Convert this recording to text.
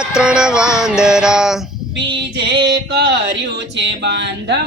ત્રણ વાંદરા. બીજે કર્યું છે બાંધ.